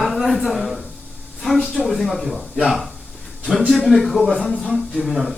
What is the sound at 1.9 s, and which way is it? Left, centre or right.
Speech, centre.